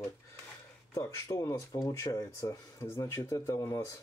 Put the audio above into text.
Так, что у нас получается? Значит, это у нас.